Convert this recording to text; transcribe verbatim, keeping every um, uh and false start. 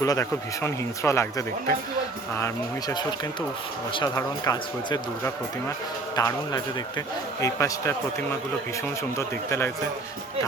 গুলো দেখো ভীষণ হিংস্র লাগছে দেখতে। আর মহিষাসুর কিন্তু অসাধারণ কাজ করেছে, দুর্গা প্রতিমা দারুণ লাগছে দেখতে। এই পাশটার প্রতিমাগুলো ভীষণ সুন্দর দেখতে লাগছে।